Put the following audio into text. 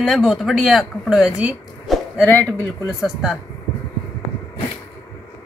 बहुत बढ़िया कपड़ो है जी, रेट बिल्कुल सस्ता।